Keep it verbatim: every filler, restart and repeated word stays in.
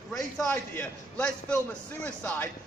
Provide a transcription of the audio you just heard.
Great idea. Let's film a suicide.